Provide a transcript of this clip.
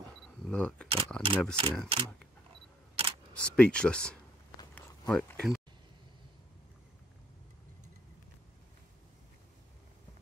Look, I've never seen anything like it. Speechless. Right, can.